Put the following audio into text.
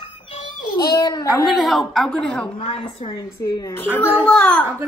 And I'm gonna help. I'm gonna help. Mine is turning too now. Keep.